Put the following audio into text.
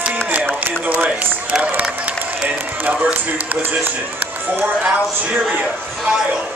Female in the race ever. In number 2 position for Algeria, Kyle.